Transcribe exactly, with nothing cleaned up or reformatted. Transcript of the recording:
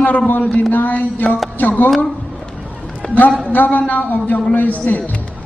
Honorable Dinai Chogor, Governor of Jonglei State.